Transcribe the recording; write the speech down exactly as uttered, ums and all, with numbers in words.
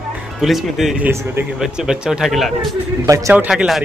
Police में दे इसको, देखिए बच्चे बच्चा उठा के ला रही है, बच्चा उठा के ला रही।